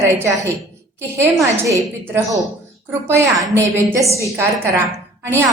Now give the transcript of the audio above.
करायचे आहे की हे माझे पित्र हो, कृपया नैवेद्य स्वीकार करा आणि.